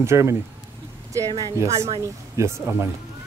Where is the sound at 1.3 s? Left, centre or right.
Right.